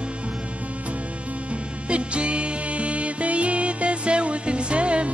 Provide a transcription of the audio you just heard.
Teǧǧiḍ-iyi tasa-w tegzem,